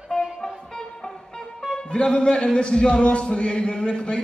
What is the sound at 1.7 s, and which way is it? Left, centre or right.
Speech, left.